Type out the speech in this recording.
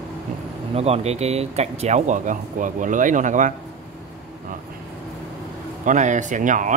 Nó còn cái cạnh chéo của lưỡi nó nè các bác. Đó. Con này xẻng nhỏ.